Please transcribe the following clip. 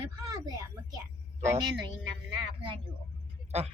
ไม่พลาดเลยอ่ะเมื่อกี้ตอนเนี้ยหนูยังนำหน้าเพื่อนอยู่ อ่ะ